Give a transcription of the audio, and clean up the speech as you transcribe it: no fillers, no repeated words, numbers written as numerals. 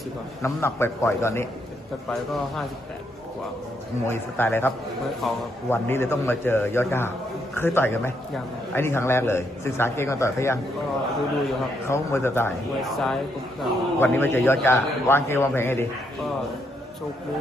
10ครับ น้ำหนักปล่อยๆตอนนี้ ต่อไปก็58กว่า มวยสไตล์อะไรครับ มวยเข่าครับ วันนี้เลยต้องมาเจอยอดกล้า เคยต่อยกันไหม ยังครับ ไอ้นี่ครั้งแรกเลย ศึกษาเกมกันต่อยเขายัง ก็ดูดูอยู่ครับ เขามวยสไตล์ มวยซ้ายครบเครื่องครับ วันนี้มาเจอยอดกล้าวางเกมวางแผนให้ดี ก็โชค